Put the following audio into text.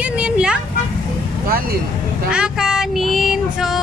Yun lang? Kanin. Ah, kanin. So,